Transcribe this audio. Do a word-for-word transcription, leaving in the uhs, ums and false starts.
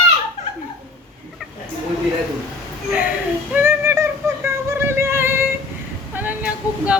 अनन्या डरपोक घाबरलेली आहे. अनन्या खूप.